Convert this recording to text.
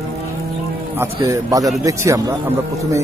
আজকে বাজারে দেখছি আমরা। আমরা প্রথমে